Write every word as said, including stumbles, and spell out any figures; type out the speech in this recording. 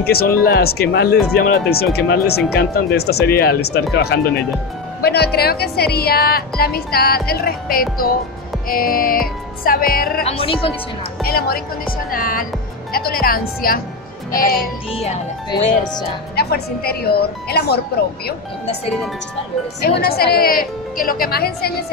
Que son las que más les llaman la atención, que más les encantan de esta serie al estar trabajando en ella? Bueno, creo que sería la amistad, el respeto, eh, saber... Amor incondicional. El amor incondicional, la tolerancia, la valentía, la fuerza. La fuerza interior, el amor propio. Es una serie de muchos valores. Es una serie de, que lo que más enseña es